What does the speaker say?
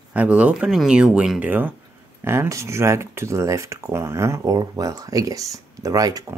I will open a new window and drag to the left corner, or well, I guess the right corner.